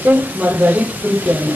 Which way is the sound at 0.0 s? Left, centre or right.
Right.